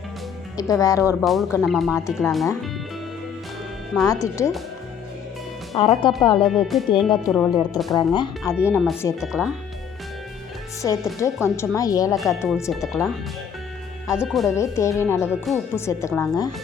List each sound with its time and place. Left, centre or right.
0.5 s speech: centre
3.9 s speech: centre
5.7 s speech: centre
6.4 s speech: centre
11.4 s speech: centre
12.1 s speech: centre
14.1 s speech: centre